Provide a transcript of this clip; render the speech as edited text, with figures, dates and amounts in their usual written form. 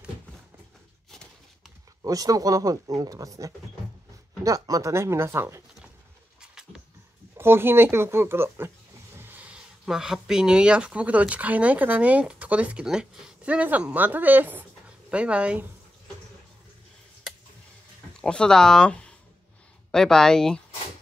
後ろもこんな風になってますね。では、またね、皆さん。コーヒーの福袋。まあ、ハッピーニューイヤー福袋うち買えないからね、ってとこですけどね。それでは皆さん、またです。バイバイ。おそだー。バイバイ。